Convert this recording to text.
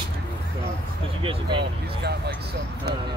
Because you guys are He's got like some.